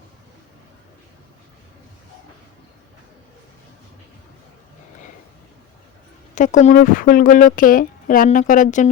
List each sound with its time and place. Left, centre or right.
6.3 s speech: left